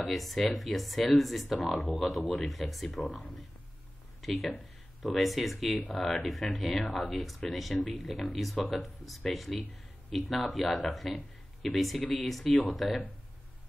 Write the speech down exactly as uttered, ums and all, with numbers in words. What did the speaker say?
आगे सेल्फ या सेल्व्स इस्तेमाल होगा तो वो रिफ्लेक्सिव प्रोनाउन है, ठीक है। तो वैसे इसकी डिफरेंट हैं आगे एक्सप्लेनेशन भी, लेकिन इस वक्त स्पेशली इतना आप याद रख लें कि बेसिकली इसलिए होता है।